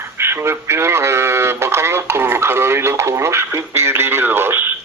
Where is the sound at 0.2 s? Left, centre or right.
Right.